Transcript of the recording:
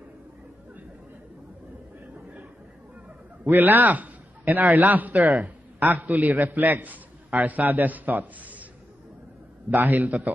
We laugh, and our laughter actually reflects our saddest thoughts. Dahil totoo.